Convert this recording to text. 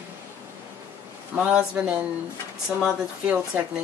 My husband and some other field technicians.